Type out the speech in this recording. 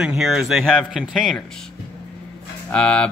Thing here is they have containers.